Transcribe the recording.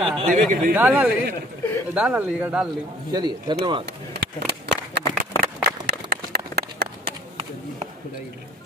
देवे के डाल ली, डाल ली, डाल ली। चलिए, धन्यवाद।